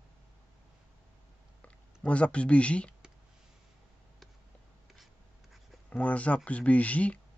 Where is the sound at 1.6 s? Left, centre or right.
Centre.